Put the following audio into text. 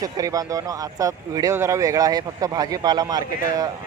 शेतकरी बांधवांनो, आजचा व्हिडिओ जरा वेगळा आहे. फक्त भाजीपाला मार्केट.